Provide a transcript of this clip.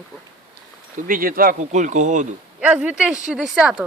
Тобі, дітвак, у кулько году? Я з 2010-го.